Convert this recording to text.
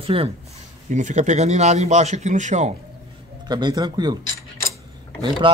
Firme. E não fica pegando em nada embaixo aqui no chão. Fica bem tranquilo. Bem prático.